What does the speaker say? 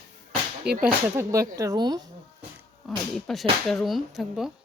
এই পাশে থাকবো একটা রুম, আর এই পাশে একটা রুম থাকবো।